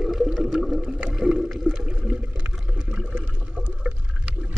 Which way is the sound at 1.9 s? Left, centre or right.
Right.